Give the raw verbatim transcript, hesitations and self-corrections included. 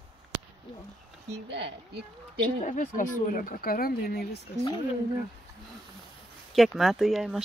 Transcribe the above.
Šitą viską surenka, ką randa, jinai viską surenka. Kiek metų jai maždaug?